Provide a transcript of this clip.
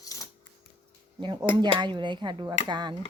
ยังอมยาอยู่เลยค่ะ ดูอาการ